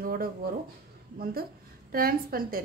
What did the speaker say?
வரும் வந்து டிரான்ஸ்பரண்ட்.